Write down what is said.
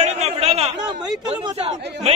ಬಿಡಲ್ಲ.